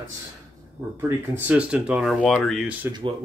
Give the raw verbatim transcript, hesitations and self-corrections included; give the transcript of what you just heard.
That's, we're pretty consistent on our water usage. What